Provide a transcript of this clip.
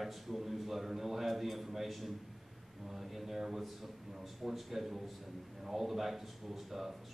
Back to school newsletter, and it'll have the information in there with some, sports schedules and all the back to school stuff.